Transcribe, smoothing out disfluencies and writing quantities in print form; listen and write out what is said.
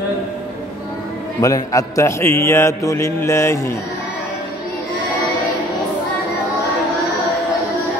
বলেন আত্তাহিয়াতু লিল্লাহি।